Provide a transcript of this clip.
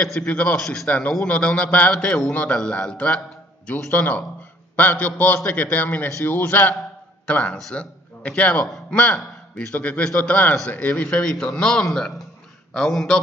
Pezzi più grossi stanno uno da una parte e uno dall'altra, giusto o no? Parti opposte, che termine si usa? Trans, è chiaro? Ma visto che questo trans è riferito non a un